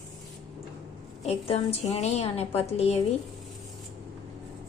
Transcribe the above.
એકદમ ઝીણી અને પતલી એવી.